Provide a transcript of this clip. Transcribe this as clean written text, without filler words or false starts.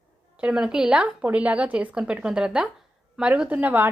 చూడండి, మనకి ఇలా పొడిలాగా చేసుకొని పెట్టుకున్న తర్వాత మరుగుతున్న